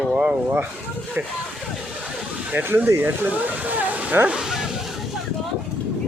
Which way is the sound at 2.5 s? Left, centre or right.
Right.